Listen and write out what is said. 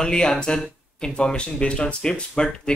Only answer information based on scripts, but they